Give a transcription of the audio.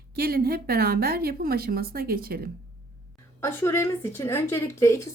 Gelin hep beraber yapım aşamasına geçelim. Aşuremiz için öncelikle 2